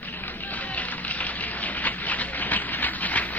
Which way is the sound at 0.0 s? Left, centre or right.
Left.